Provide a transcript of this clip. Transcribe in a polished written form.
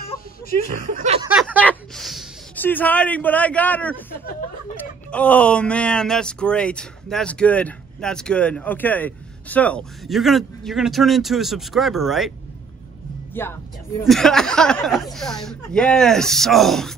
She's hiding, but I got her. Oh man, that's great. That's good. That's good. Okay, so you're gonna turn into a subscriber, right? Yeah. Yes. Subscribe. Yes. Oh,